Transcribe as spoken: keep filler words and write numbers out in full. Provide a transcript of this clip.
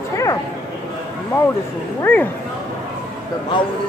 Terrible. Mold is for real. The mold.